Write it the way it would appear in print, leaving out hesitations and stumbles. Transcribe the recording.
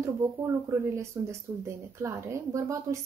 Pentru Bocu lucrurile sunt destul de neclare. Bărbatul